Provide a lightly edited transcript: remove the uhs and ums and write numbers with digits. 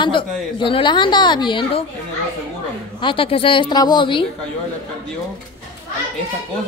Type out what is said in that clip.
Yo no las andaba viendo. Hasta que se destrabó, vi. Se cayó, le perdió. Esa cosa.